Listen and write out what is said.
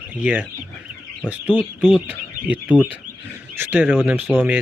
Є ось тут, тут і тут. Чотири, одним словом,